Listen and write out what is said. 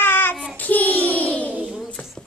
Key.